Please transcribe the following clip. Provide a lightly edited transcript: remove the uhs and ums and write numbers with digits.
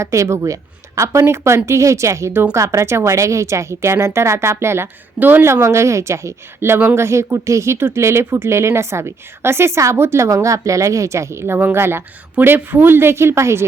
ते बघूया. आपण एक पंती घ्यायची आहे, 2 कापराच्या वड्या घ्यायच्या आहे. त्यानंतर आता आपल्याला 2 लवंग घ्यायचे आहे. लवंग हे कुठेही तुटलेले फुटलेले नसावे, असे साबूत लवंग आपल्याला घ्यायचे आहे. लवंगाला पुढे फूल देखील पाहिजे.